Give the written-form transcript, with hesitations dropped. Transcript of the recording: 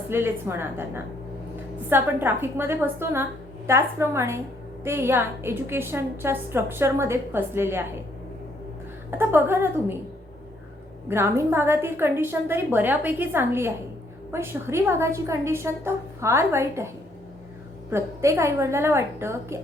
फसलेलेच म्हणा त्यांना. जसं आपण ट्रॅफिकमध्ये फसतो ना, त्याचप्रमाणे ते या एज्युकेशनच्या स्ट्रक्चरमध्ये फसलेले आहे. आता बघा ना तुम्ही, ग्रामीण भागातील कंडिशन तरी बऱ्यापैकी चांगली आहे, पण शहरी भागाची कंडिशन तर फार वाईट आहे. प्रत्येक आईवडिलाला वाटतं की